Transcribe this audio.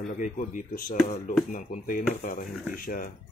Lagay ko dito sa loob ng container para hindi siya